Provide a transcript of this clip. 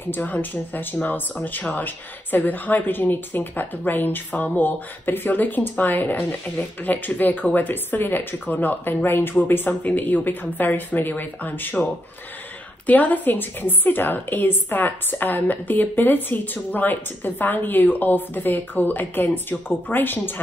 Can do 130 miles on a charge. So with a hybrid, you need to think about the range far more. But if you're looking to buy an electric vehicle, whether it's fully electric or not, then range will be something that you'll become very familiar with, I'm sure. The other thing to consider is that the ability to write the value of the vehicle against your corporation tax.